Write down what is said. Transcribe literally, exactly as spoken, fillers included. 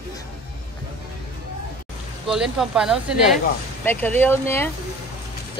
Golden ꯄꯝꯄꯥꯅꯣꯁꯤꯅꯦ, ꯃꯦꯀꯔꯤꯌꯦꯜꯅꯦ.